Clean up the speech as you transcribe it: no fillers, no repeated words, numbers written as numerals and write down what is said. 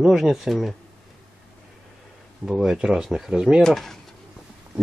Ножницами. Бывает разных размеров.